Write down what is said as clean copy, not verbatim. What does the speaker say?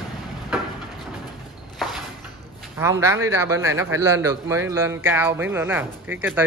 Không, đáng lý ra bên này nó phải lên được, mới lên cao miếng nữa nè. Cái.